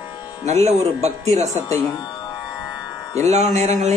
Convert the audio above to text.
நல்ல ஒரு பக்தி ரசத்தையும் எல்லா நேரங்களையும்.